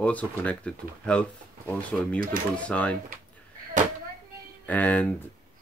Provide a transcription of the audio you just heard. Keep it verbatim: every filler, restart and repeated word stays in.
Also connected to health, also a mutable sign. And